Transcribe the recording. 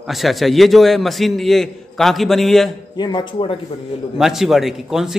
अच्छा, ये जो है मशीन ये कहाँ की बनी हुई है? ये माछीवाड़ा की बनी हुई है, लुधियाना। माछीवाड़े की। कौन सी